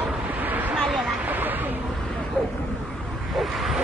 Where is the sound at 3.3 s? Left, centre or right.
Centre.